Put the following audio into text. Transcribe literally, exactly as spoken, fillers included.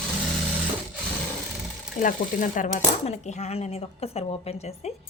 ఇలా కుట్టిన తర్వాత మనకి హ్యాండ్ అనేది ఒక్కసారి ఓపెన్ చేసి.